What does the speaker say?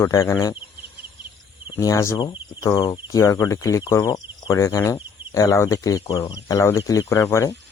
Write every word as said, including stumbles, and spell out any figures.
ওটা এখানে নিয়ে আসবো। তো কিউআর কোডে ক্লিক করব, করে এখানে অ্যালাউতে ক্লিক করব। অ্যালাউতে ক্লিক করার পরে।